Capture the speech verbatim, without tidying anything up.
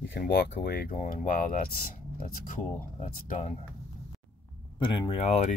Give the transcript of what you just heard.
You can walk away going, wow, that's, that's cool, that's done. But in reality,